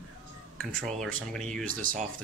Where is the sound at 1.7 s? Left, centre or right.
Right.